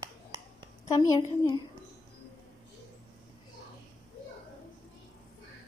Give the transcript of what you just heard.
Come here, come here.